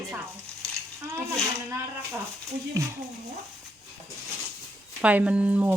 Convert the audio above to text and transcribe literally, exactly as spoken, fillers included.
สาว อ้าวมันน่ารักอ่ะ ไฟมันมัว